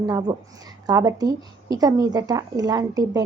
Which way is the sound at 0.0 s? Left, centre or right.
Centre.